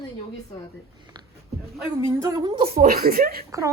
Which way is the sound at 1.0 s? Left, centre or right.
Centre.